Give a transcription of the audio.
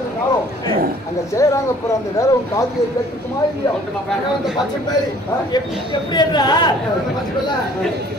அங்க செய்யறாங்க அப்புறம் அந்த வேற உன் காதுல கேட்டுக்குமா இல்லையா? அந்த பச்சை பேரி எப்படி என்றால் பச்சை.